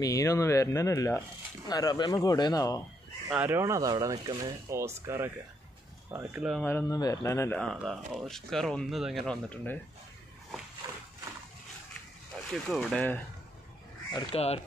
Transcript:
മീനൊന്നും വരണനില്ല. അരബേമ കൂടെന്നാവോ? അരോണതാ അവിടെ നിൽക്കുന്നത്, ഓസ്കാറൊക്കെ. ബാക്കിയുള്ളവന്മാരൊന്നും വരണനല്ല. ആ അതാ ഓസ്കാർ ഒന്ന് ഇതെങ്ങനെ വന്നിട്ടുണ്ട്. ബാക്കിയൊക്കെ ഇവിടെ അവർക്ക്.